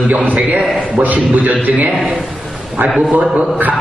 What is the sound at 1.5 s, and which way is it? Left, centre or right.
Speech, right.